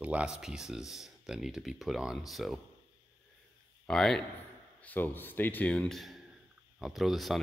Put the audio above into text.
The last pieces that need to be put on. So, all right, so stay tuned. I'll throw this on.